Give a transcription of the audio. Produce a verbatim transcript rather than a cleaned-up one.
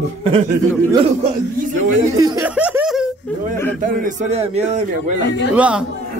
Yo voy a contar, yo voy a contar una historia de miedo de mi abuela. Va.